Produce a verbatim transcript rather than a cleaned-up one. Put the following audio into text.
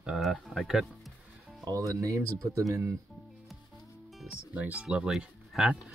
Uh, I cut all the names and put them in this nice, lovely hat.